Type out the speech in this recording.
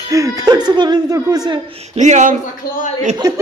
Kako so dobili do okuse? Liam! Zaklali.